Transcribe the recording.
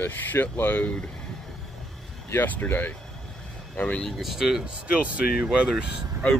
A shitload yesterday. I mean, you can still see weather's